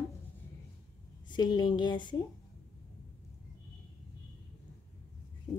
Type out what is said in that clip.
सिल लेंगे ऐसे।